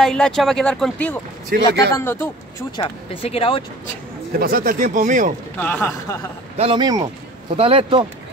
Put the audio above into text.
La hilacha va a quedar contigo. y la estás Sí, va a quedar. dando tú. Chucha, pensé que era 8. Te pasaste el tiempo mío. Da lo mismo. Total esto.